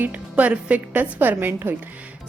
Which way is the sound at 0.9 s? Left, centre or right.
Right.